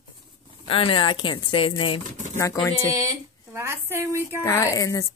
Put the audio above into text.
I know I can't say his name. Not going to. The last thing we got in this.